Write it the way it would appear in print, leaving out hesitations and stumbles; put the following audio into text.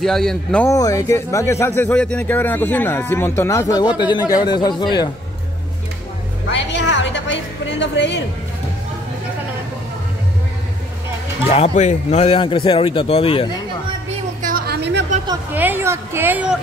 Si alguien, no, es que va que salsa de soya tiene que haber en la cocina. Si montonazo de bote tiene que haber de salsa de soya. Vaya vieja, ahorita para ir poniendo a freír. Ya pues, no se dejan crecer ahorita todavía. Es que no es vivo, que a mí me ha puesto aquello, aquello.